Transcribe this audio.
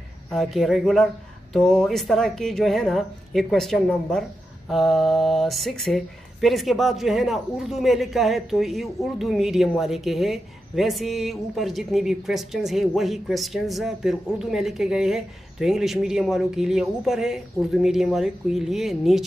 के रेगुलर। तो इस तरह की जो है ना ये क्वेश्चन नंबर 6 है। फिर इसके बाद जो है ना उर्दू में लिखा है, तो ये उर्दू मीडियम वाले के है। वैसे ऊपर जितनी भी क्वेश्चंस है वही क्वेश्चंस फिर उर्दू में लिखे गए हैं। तो इंग्लिश मीडियम वालों के लिए ऊपर है, उर्दू मीडियम वालों के लिए नीचे।